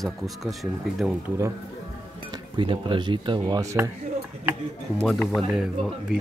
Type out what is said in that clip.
Zacuscă și un pic de untură, pâine prăjită, oase, cu măduvă de.